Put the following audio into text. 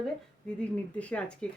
দিদির নির্দেশে আজকে।